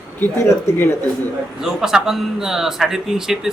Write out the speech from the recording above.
किती रक्त घेण्यात येते? जवळपास आपण 350 ते